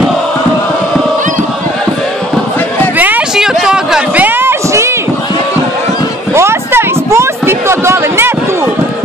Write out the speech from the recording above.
Beži od toga, beži! Ostavi, spusti to dole, ne tu!